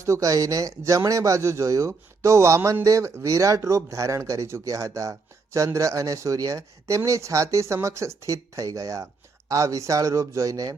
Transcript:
કહીને જમણે બાજુ જોયું તો વામનદેવ વિરાટ રૂપ ધારણ કરી ચૂક્યા હતા. ચંદ્ર અને સૂર્ય તેમની છાતી સમક્ષ સ્થિત થઈ ગયા. આ વિશાળ રૂપ જોઈને.